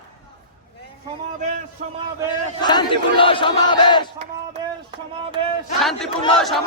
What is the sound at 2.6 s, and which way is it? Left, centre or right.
Battle cry, centre.